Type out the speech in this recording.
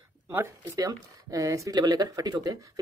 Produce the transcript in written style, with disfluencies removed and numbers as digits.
Mark इस पर हम स्पीड लेवल लेकर फटी ठोकते हैं।